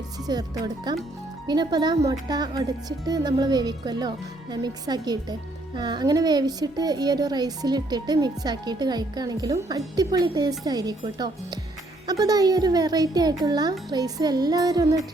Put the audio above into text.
ചേർത്ത് കൊടുക്കാം. പിന്നെ അപ്പോൾ അതാ മുട്ട ഉടച്ചിട്ട് നമ്മൾ വേവിക്കുമല്ലോ മിക്സാക്കിയിട്ട്, അങ്ങനെ വേവിച്ചിട്ട് ഈ ഒരു റൈസിലിട്ടിട്ട് മിക്സാക്കിയിട്ട് കഴിക്കുകയാണെങ്കിലും അടിപൊളി ടേസ്റ്റ് ആയിരിക്കും കേട്ടോ. അപ്പോൾ അതാ ഈ ഒരു വെറൈറ്റി ആയിട്ടുള്ള റൈസ് എല്ലാവരും ഒന്ന്